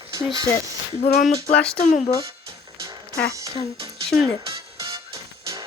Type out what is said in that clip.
Neyse, bulanıklaştı mı bu? Heh, tamam. Şimdi.